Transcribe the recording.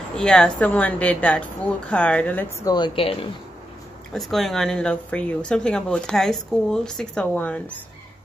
Yeah, someone did that Fool card. Let's go again. What's going on in love for you? Something about high school, Six of Wands.